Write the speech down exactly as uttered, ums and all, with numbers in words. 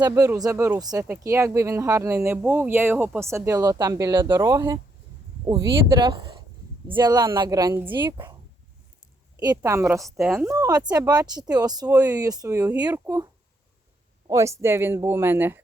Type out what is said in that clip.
Заберу, заберу все-таки, як би він гарний не був, я його посадила там біля дороги, у відрах, взяла на грандік і там росте. Ну, а це, бачите, освоюю свою гірку. Ось де він був у мене.